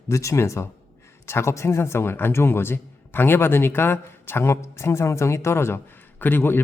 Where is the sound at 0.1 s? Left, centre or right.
Left.